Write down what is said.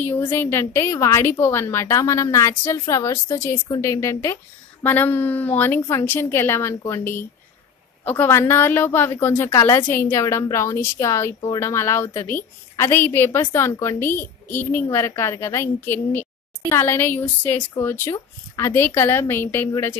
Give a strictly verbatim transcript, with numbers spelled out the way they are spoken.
Use ఏంటంటే వాడిపోవన్నమాట. మనం natural ఫ్లవర్స్తో చేసుకుంటే ఏంటంటే మనం మార్నింగ్ ఫంక్షన్కి వెళ్ళామనుకోండి, ఒక వన్ అవర్ లోపు అవి కొంచెం కలర్ చేంజ్ అవ్వడం, బ్రౌనిష్గా అయిపోవడం అలా అవుతుంది. అదే ఈ పేపర్స్తో అనుకోండి ఈవినింగ్ వరకు కాదు కదా, ఇంకెన్ని కాలైనా యూస్ చేసుకోవచ్చు, అదే కలర్ మెయింటైన్ కూడా.